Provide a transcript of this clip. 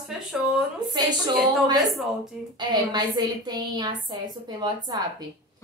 Fechou, não sei porquê, talvez volte. É, mas ele tem acesso pelo WhatsApp.